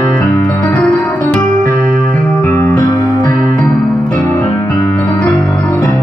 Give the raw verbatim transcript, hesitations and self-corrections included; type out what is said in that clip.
(no speech)